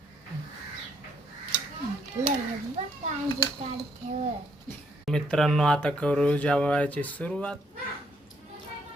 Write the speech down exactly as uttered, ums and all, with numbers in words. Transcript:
लगेच बघ कांजी काढते. मित्रांनो, आता करू जेवायची सुरुवात.